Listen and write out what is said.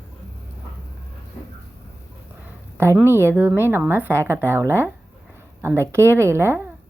தண்ணி எதுவுமே நம்ம சேர்க்க தேவையில்ல. அந்த கீரையில்.